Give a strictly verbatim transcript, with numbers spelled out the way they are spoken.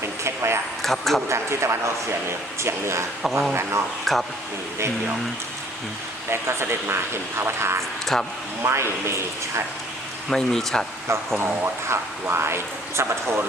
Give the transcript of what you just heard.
เป็นเคล็ดไว้อะ ครับครับ อยู่ทางทิศตะวันออกเฉียงเหนือเฉียงเหนือ อ๋อ ฝั่งด้านนอก ครับ มีเลขเดียว อืม และก็เสด็จมาเห็นพระประธาน ครับ ไม่มีฉัตร ไม่มีฉัตร ก็ ผม ขอถวายสัพพโทน